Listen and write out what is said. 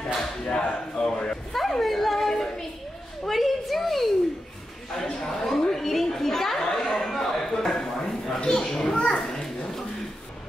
Yeah. Oh my God. Hi, my love. What are you doing? Are you eating pizza?